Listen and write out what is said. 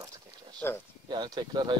Artık tekrar. Evet. Yani tekrar.